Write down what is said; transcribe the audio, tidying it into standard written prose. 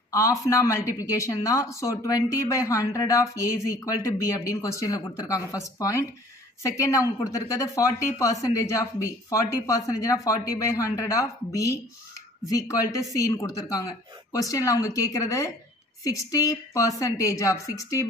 ஆஃப்னா multiplication தான். So 20 by 100 of A is equal to B அப்படின்னு கொஸ்டினில் கொடுத்துருக்காங்க, first point. Second அவங்க கொடுத்துருக்கிறது 40% of B. 40 பர்சன்டேஜ்னா 40 by 100 of B is equal to சின்னு கொடுத்துருக்காங்க. கொஸ்டினில் அவங்க கேட்குறது 60 percentage of 60.